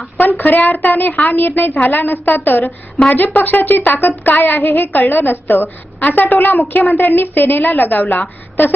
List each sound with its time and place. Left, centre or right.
0.2 s a woman's voice: left